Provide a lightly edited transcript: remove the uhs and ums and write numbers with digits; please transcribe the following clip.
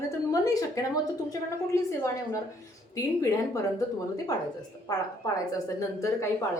तर मग नाही शक्य ना, मग तर तुमच्याकडनं कुठली सेवा नाही होणार. 3 पिढ्यांपर्यंत तुम्हाला ते पाळायचं असतं, पाळायचं असतं. नंतर काही पाळायचं.